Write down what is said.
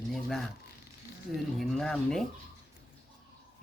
เลขล่าง อื่นเห็นงามเด้